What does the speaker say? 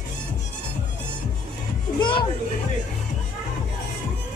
Go.